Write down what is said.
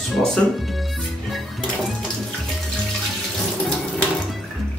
Wassen.